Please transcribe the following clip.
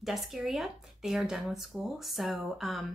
desk area. They are done with school, so